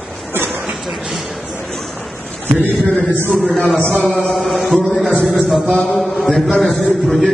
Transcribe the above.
Felipe de Jesús Regala Salas, Coordinación Estatal de Planeación y Proyectos.